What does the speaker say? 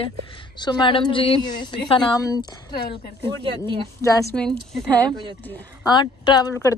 सो madam जी का नाम travel करके जैस्मिन है। हाँ, ट्रैवल करते।